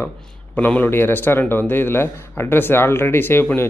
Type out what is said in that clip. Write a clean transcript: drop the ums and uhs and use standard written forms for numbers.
இப்போ நம்மளுடைய ரெஸ்டாரண்ட்டை வந்து இதில் address already save பண்ணி.